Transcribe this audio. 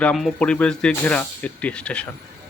গ্রাম্য পরিবেশ দিয়ে ঘেরা একটি স্টেশন।